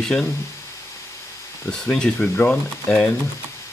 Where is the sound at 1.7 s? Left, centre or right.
Centre.